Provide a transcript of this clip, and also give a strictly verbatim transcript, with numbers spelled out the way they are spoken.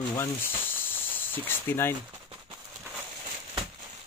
one sixty-nine.